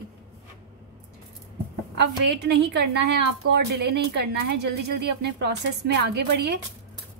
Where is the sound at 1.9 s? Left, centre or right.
Right.